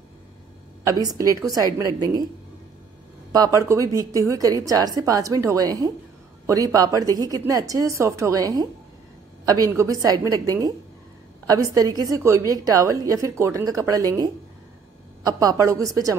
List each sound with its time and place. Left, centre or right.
0.8 s a woman's voice: centre
3.3 s a woman's voice: centre